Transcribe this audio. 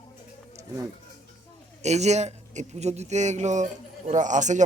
এই যে এই পুজো দিতে এগুলো ওরা আসে।